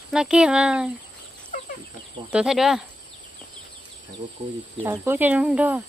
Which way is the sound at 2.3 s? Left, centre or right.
Centre.